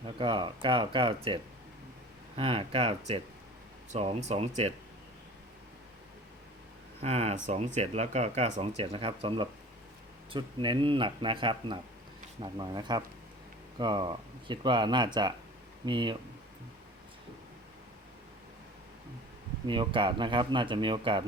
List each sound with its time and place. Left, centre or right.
0.0 s speech: centre
7.0 s speech: right
19.6 s speech: centre